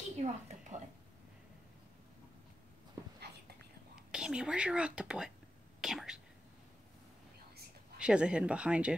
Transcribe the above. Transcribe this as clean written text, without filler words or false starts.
Get your octopus. I get to be the one. Kimmy, where's your octopus? Kimmers. She has it hidden behind you.